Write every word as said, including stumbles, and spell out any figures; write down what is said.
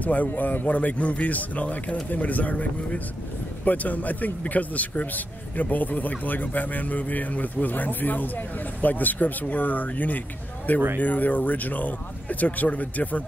To my uh, want to make movies and all that kind of thing, my desire to make movies. But um, I think because the scripts, you know, both with like the Lego Batman movie and with, with Renfield, like the scripts were unique. They were Right. new, they were original. It took sort of a different